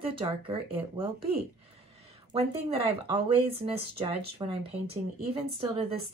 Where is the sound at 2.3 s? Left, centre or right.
Centre.